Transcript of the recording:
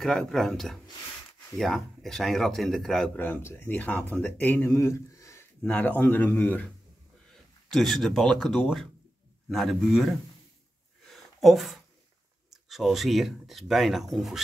Kruipruimte. Ja, er zijn ratten in de kruipruimte. En die gaan van de ene muur naar de andere muur. Tussen de balken door, naar de buren. Of, zoals hier, het is bijna onvoorstelbaar.